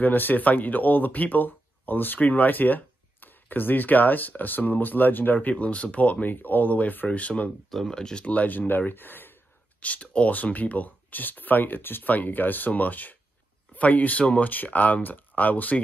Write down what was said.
I'm going to say thank you to all the people on the screen right here, because these guys are some of the most legendary people who support me all the way through. Some of them are just legendary, just awesome people. Just thank you guys so much. Thank you so much, and I will see you.